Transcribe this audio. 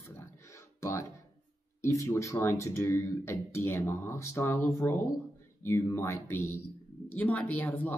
For that. But if you're trying to do a DMR style of role, you might be out of luck.